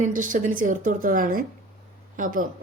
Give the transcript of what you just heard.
എന്റെ ഇഷ്ടത്തിന് ചേർത്ത് കൊടുത്തതാണ്. അപ്പം.